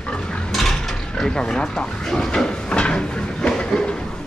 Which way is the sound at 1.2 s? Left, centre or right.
Centre.